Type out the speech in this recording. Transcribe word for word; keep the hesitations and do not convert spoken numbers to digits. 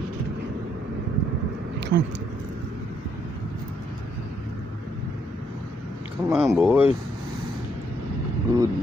Come on. Come on, boy. Good.